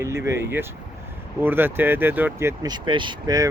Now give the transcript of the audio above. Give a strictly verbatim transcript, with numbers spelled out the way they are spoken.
elli beygir. Burada T D dört yetmiş beş B.